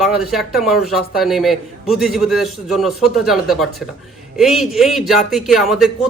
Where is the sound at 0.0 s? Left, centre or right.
Centre.